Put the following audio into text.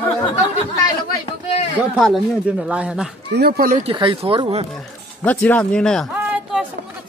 Go pha la ni dim na lai ha na. Ni pha le ki khai thor u ha. Na chi ram ni na ya.